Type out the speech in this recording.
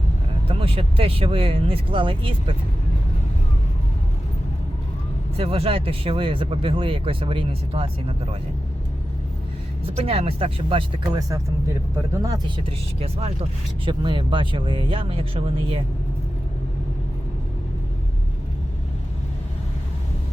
Тому що те, що ви не склали іспит, це вважайте, що ви запобігли якоїсь аварійній ситуації на дорозі. Зупиняємось так, щоб бачити колеса автомобіля попереду нас, і ще трішечки асфальту, щоб ми бачили ями, якщо вони є.